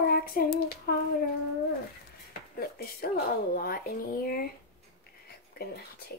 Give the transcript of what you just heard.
Borax and water. Look, there's still a lot in here. I'm gonna take